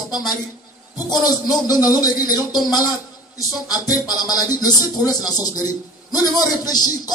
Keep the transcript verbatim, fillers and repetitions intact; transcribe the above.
Pas mariés? Pourquoi dans, dans, dans notre église, les gens tombent malades? Ils sont atteints par la maladie. Le seul problème, c'est la sorcellerie. Nous devons réfléchir.